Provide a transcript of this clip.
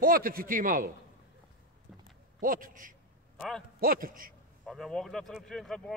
Potrči ti malo. Potrči. A? Potrči. Pa ne mogu da trčim kad boli.